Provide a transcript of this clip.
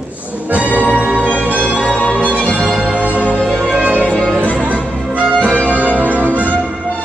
(no speech)